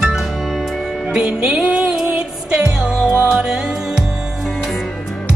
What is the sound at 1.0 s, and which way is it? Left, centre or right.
Music, centre.